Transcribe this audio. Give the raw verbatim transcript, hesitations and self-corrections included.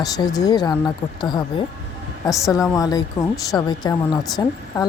বাসায় যেয়ে রান্না করতে হবে। আসসালামু আলাইকুম, সবাই কেমন আছেন?